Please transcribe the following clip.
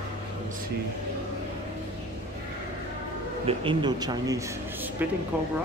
You see the Indochinese spitting cobra.